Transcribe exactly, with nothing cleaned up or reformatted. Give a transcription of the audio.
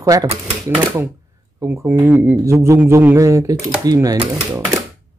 Khoét rồi, chứ nó không không không rung rung rung cái, cái trụ kim này nữa rồi.